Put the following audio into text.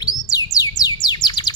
(no speech)